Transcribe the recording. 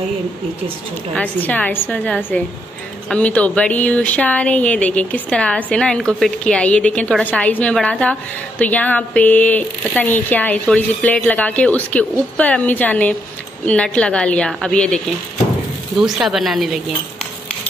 नीचे से छोटा। अच्छा, इस वजह से। अम्मी तो बड़ी होशियार है। ये देखें किस तरह से ना इनको फिट किया है। ये देखें थोड़ा साइज़ में बड़ा था तो यहाँ पे पता नहीं क्या है, थोड़ी सी प्लेट लगा के उसके ऊपर अम्मी जान ने नट लगा लिया। अब ये देखें दूसरा बनाने लगे।